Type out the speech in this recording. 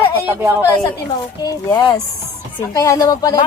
Tabi ako kay Sa Timangke. Yes. Kaya naman pala.